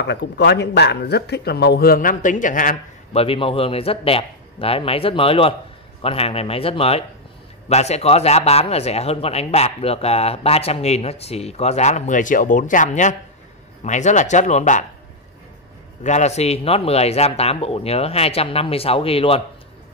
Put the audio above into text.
Là cũng có những bạn rất thích là màu hường nam tính chẳng hạn, bởi vì màu hường này rất đẹp. Đấy, máy rất mới luôn. Con hàng này máy rất mới. Và sẽ có giá bán là rẻ hơn con ánh bạc được 300.000, nó chỉ có giá là 10 triệu 400 nhá. Máy rất là chất luôn bạn. Galaxy Note 10 RAM 8 bộ nhớ 256 GB luôn.